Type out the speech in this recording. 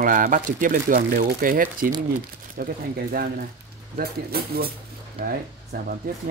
Là bắt trực tiếp lên tường đều ok hết, 90.000 cho cái thanh cày dao như này, rất tiện ích luôn. Đấy, sản phẩm tiếp theo.